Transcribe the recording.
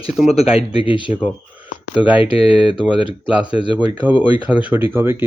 তোমরা তো গাইড দেখেই শেখো, তো গাইডে তোমাদের ক্লাসে যে পরীক্ষা হবে ওইখানে সঠিক হবে।